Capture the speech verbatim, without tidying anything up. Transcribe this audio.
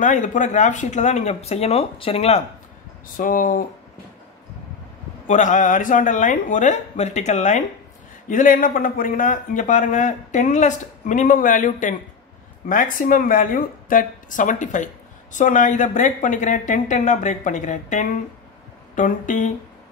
இது பூரா கிராஃப் ஷீட்டில் தான் நீங்கள் செய்யணும், சரிங்களா? ஸோ ஒரு ஹரிசாண்டல் லைன், ஒரு வெர்டிக்கல் லைன். இதில் என்ன பண்ண போறீங்கன்னா, இங்கே பாருங்கள், டென்லஸ்ட் minimum value ten, maximum value that seventy five. So நான் இதை பிரேக் பண்ணிக்கிறேன், டென் டென்னாக பிரேக் பண்ணிக்கிறேன். Ten, twenty.